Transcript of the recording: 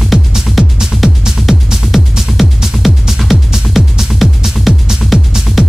(no speech)